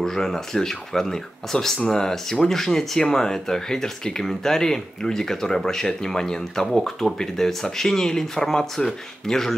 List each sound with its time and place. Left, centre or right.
0.0 s speech: centre